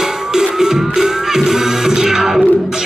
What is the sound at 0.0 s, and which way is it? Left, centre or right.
Music, centre.